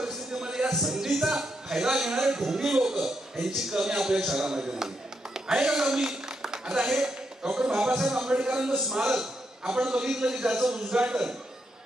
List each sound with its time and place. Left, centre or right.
0.3 s music: centre
0.7 s a man's voice: centre